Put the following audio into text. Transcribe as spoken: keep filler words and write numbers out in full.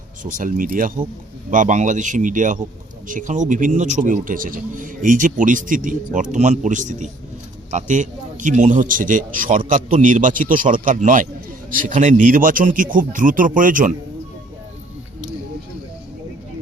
Social media হোক বা Bangladeshi media হোক, সেখানেও বিভিন্ন ছবি উঠে এসেছে। এই যে পরিস্থিতি, বর্তমান পরিস্থিতি, তাতে কি মনে হচ্ছে যে সরকার তো নির্বাচিত সরকার নয়, সেখানে নির্বাচন কি খুব দ্রুত প্রয়োজন?